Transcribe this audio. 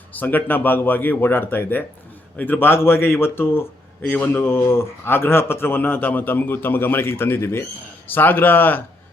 ಸಂಘಟನಾ ಭಾಗವಾಗಿ ಓಡಾಡ್ತಾ ಇದೆ. ಇದ್ರ ಭಾಗವಾಗಿ ಇವತ್ತು ಈ ಒಂದು ಆಗ್ರಹ ಪತ್ರವನ್ನು ತಮ್ಮ ಗಮನಕ್ಕೆ ತಂದಿದ್ದೀವಿ. ಸಾಗರ.